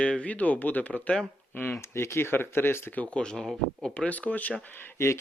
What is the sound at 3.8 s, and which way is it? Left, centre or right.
Speech, centre.